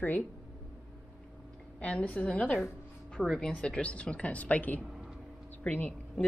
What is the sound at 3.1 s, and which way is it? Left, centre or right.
A woman's voice, centre.